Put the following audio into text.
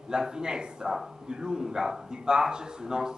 La finestra più lunga di pace sui nostri